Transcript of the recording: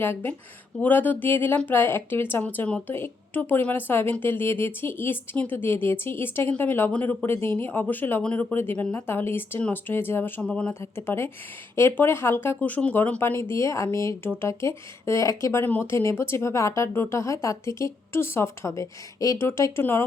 রাখবেন। গুঁড়া দুধ দিয়ে দিলাম প্রায় 1 টেবিল চামচের মতো। একটু পরিমাণে সয়াবিন তেল দিয়ে দিয়েছি, ইস্ট কিন্তু দিয়ে দিয়েছি। ইস্টটা কিন্তু আমি লবণের উপরে দিইনি, অবশ্যই লবণের উপরে দিবেন না, তাহলে ইস্টের নষ্ট হয়ে যাওয়ার সম্ভাবনা থাকতে পারে। এরপরে হালকা কুসুম গরম পানি দিয়ে আমি এই ডোটাকে একেবারে মথে নেব। যেভাবে আটার ডোটা হয় তার থেকে একটু সফট হবে। এই ডোটা একটু নরম।